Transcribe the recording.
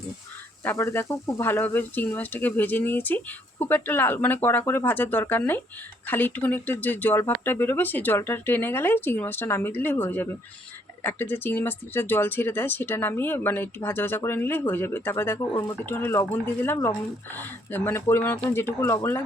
তারপরে দেখো খুব ভালোভাবে চিংড়ি মাছটাকে ভেজে নিয়েছি। খুব একটা লাল মানে কড়া করে ভাজার দরকার নেই, খালি একটুখানি একটা যে জল ভাবটা বেরোবে সেই জলটা টেনে গেলেই চিংড়ি মাছটা নামিয়ে দিলেই হয়ে যাবে। একটা যে চিংড়ি মাছ থেকে একটা জল ছেড়ে দেয় সেটা নামিয়ে মানে একটু ভাজা ভাজা করে নিলেই হয়ে যাবে। তারপরে দেখো ওর মধ্যে একটুখানি লবণ দিয়ে দিলাম। লবণ মানে পরিমাণ মতন যেটুকু লবণ লাগবে।